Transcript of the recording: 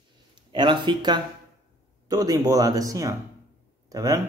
Ela fica toda embolada assim, ó. Tá vendo?